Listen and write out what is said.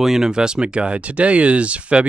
Bullion Investment Guide. Today is